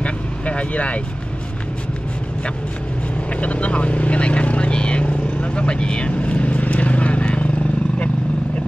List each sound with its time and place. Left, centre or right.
0.0 s vehicle: left
3.3 s vehicle: left